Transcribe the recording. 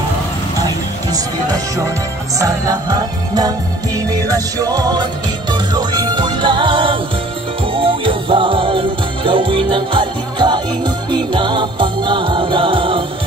Ay inspirasyon sa lahat ng henerasyon. Ituloy mo lang, Kuya Val, gawin ang adikaing pinapangarap.